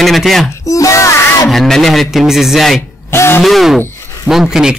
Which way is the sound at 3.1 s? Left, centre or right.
Left.